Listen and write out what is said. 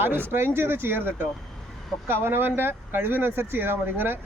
ആരും സ്ട്രെയിൻ ചെയ്ത് ചെയ്യരുത് കേട്ടോ. ഒക്കെ അവനവന്റെ കഴിവിനനുസരിച്ച് ചെയ്താൽ മതി. ഇങ്ങനെ.